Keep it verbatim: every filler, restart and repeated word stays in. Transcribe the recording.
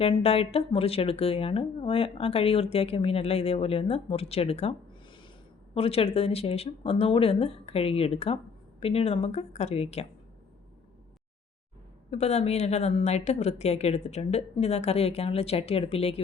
രണ്ടായിട്ട് മുറിച്ചെടുക്കുകയാണ്. ആ കഴുകി വൃത്തിയാക്കിയ മീനെല്ലാം ഇതേപോലെ ഒന്ന് മുറിച്ചെടുക്കാം. മുറിച്ചെടുത്തതിന് ശേഷം ഒന്നുകൂടി ഒന്ന് കഴുകിയെടുക്കാം. പിന്നീട് നമുക്ക് കറി വയ്ക്കാം. ഇപ്പോൾ ഇതാ മീനെല്ലാം നന്നായിട്ട് വൃത്തിയാക്കി എടുത്തിട്ടുണ്ട്. ഇനി ഇതാ കറി വയ്ക്കാനുള്ള ചട്ടി അടുപ്പിലേക്ക്.